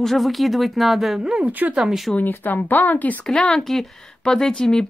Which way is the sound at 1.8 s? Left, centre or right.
Centre.